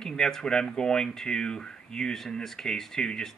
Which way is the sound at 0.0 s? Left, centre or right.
Centre.